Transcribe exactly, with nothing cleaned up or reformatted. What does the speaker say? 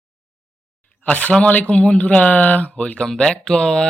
আসসালামু আলাইকুম বন্ধুরা, welcome back to our.